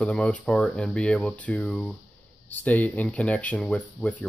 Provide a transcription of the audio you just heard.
For the most part and be able to stay in connection with your